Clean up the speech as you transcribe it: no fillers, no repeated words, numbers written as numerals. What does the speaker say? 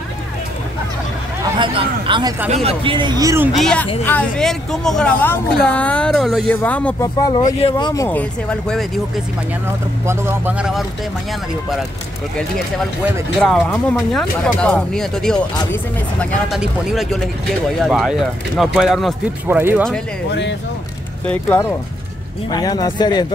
Ángel Camilo. Quiere ir un día a ver cómo grabamos. Claro, lo llevamos, papá, lo llevamos. Es que él se va el jueves, dijo que si mañana nosotros, ¿cuándo van a grabar ustedes mañana? Dijo, porque él dijo, él se va el jueves. Dijo, grabamos mañana, papá. para Estados Unidos. Entonces dijo, avísenme si mañana están disponibles, yo les llego allá. Vaya, nos puede dar unos tips por ahí, ¿va? Chele. Por eso. Sí, claro. Mañana serie.